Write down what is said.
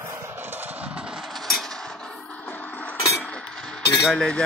Tikai lei ze.